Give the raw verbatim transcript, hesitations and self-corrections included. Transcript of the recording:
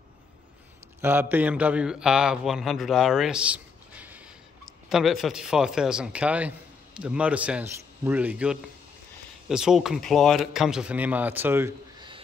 Uh, B M W R one hundred R S, done about fifty-five thousand K. The motor sounds really good. It's all complied. It comes with an M R two.